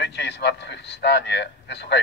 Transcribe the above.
Życie i zmartwychwstanie, wysłuchaj.